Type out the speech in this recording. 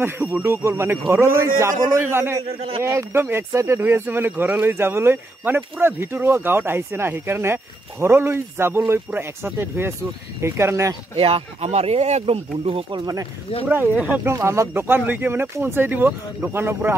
বন্ধুসকল, মানে ঘৰলৈ যাবলৈ মানে একদম এক্সাইটেড হৈ আছে, মানে ঘৰলৈ যাবলৈ, মানে পুৰা ভিতৰুৱা গাঁৱত আহিছে না, সেইকাৰণে ঘৰলৈ যাবলৈ পুৰা এক্সাইটেড হৈ আছো। সেইকাৰণে এয়া আমাৰ একদম বন্ধুসকল মানে পুৰা একদম আমাক দোকানলৈকে মানে পহুচাই দিব, দোকানৰ পৰা।